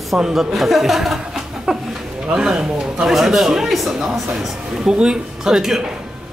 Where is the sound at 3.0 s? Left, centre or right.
Centre.